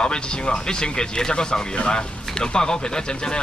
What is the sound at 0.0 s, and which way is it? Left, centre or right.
Speech, left.